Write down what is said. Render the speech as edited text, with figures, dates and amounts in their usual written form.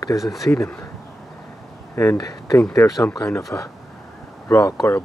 Doesn't see them and think they're some kind of a rock or a